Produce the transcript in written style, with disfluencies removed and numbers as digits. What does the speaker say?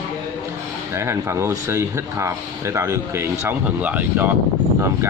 Để thành phần oxy thích hợp để tạo điều kiện sống thuận lợi cho tôm cá.